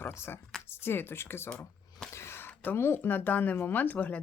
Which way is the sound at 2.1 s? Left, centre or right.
Left.